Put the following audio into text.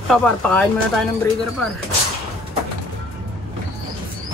Ito par, pakain muna tayo ng breeder par.